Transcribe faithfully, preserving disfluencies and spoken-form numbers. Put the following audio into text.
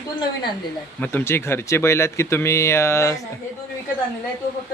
तो नवीन आणलेला आहे. मग तुमचे घरचे बैल आहेत की तुम्ही अ, नाही, नाही, हे दोन विकत आणलेला आहे तो फक्त.